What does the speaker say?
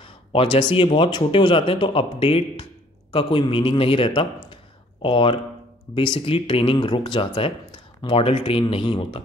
और जैसे ये बहुत छोटे हो जाते हैं तो अपडेट का कोई मीनिंग नहीं रहता और बेसिकली ट्रेनिंग रुक जाता है, मॉडल ट्रेन नहीं होता।